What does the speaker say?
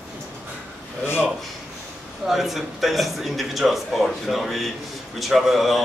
I don't know. Tennis is an individual sport, you know, we travel alone.